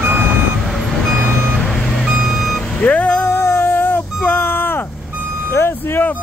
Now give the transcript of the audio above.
הופה! איזה יופי!